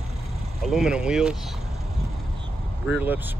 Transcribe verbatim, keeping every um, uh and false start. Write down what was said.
Aluminum wheels, rear lips.